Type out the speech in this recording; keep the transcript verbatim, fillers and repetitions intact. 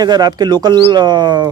अगर आपके लोकल।